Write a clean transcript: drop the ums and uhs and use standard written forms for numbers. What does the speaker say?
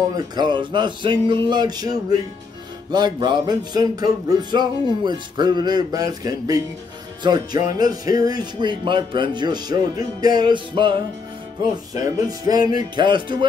A cause, not single luxury. Like Robinson Crusoe, it's primitive as can be. So join us here each week, my friends, you're sure to get a smile. For seven stranded castaways.